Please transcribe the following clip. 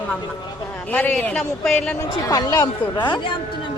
మరి ఎట్లా 30 ఏళ్ళ నుంచి పండ్లే అమ్ముతుర్రా? ఇదే అమ్ముతున్నాం.